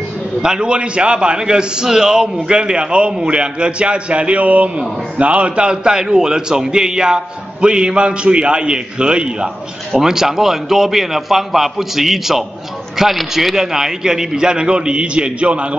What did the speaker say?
那如果你想要把那个4欧姆跟2欧姆两个加起来6欧姆，然后到带入我的总电压 V 平方除以 R 也可以啦。我们讲过很多遍的方法不止一种，看你觉得哪一个你比较能够理解，你就用哪个。